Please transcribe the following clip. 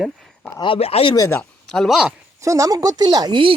ಆಯುರ್ವೇದ ಅಲ್ವಾ? ಸೊ ನಮಗೆ ಗೊತ್ತಿಲ್ಲ ಈ.